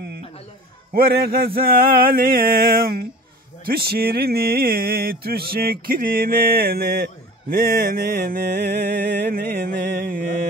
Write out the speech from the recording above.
Were xezalêm tu şîrinî tu şekirî lê lê lê lê lê lê lê.